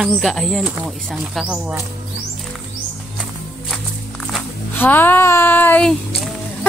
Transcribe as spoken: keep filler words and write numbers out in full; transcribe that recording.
Angga, ayan oh, isang kawa. Hi!